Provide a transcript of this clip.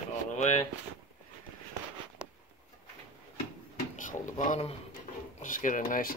All the way. Just hold the bottom. Just get it nice.